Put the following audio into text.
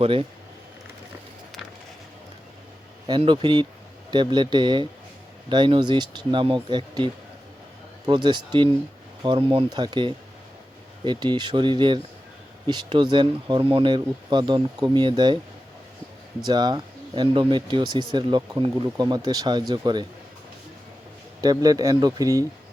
করে। এন্ডোফ্রি ট্যাবলেটে ডাইনোজিস্ট নামক একটি প্রজেস্টিন হরমোন থাকে। এটি শরীরের ইস্ট্রোজেন হরমোনের উৎপাদন কমিয়ে দেয়, যা এন্ডোমেট্রিওসিসের লক্ষণগুলো কমাতে সাহায্য করে। ট্যাবলেট এন্ডোফ্রি।